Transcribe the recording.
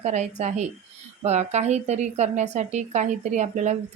करायचं आहे. बघा, काहीतरी करण्यासाठी काहीतरी आपल्याला.